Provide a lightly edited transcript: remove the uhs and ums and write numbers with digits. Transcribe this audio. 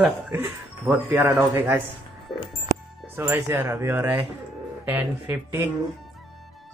बहुत प्यारा डॉग है guys. So guys यार अभी हो रहा है 10:50।